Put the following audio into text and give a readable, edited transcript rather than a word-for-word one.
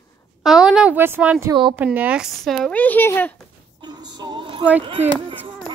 I don't know which one to open next, so yeah. Let's do this one.